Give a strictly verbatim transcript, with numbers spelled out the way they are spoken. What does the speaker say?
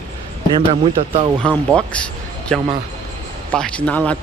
Lembra muito a tal Rambox, que é uma parte na lateral.